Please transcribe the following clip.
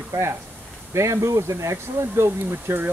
Fast. Bamboo is an excellent building material.